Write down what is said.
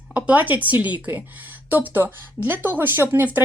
Оплатять ці ліки. Тобто, для того, щоб не втрачати